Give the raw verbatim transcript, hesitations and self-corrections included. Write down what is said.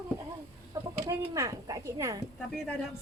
Apa kok ni mak Kak Cik Na? Tapi tak ada.